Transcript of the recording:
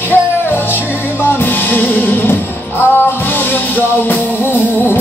만큼 아름다운.